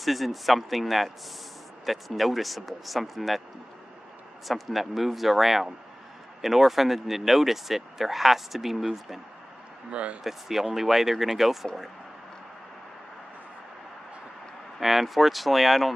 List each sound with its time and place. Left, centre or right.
0.0 s speech: centre
4.5 s speech: centre
9.8 s speech: right
10.2 s speech: centre
14.8 s speech: centre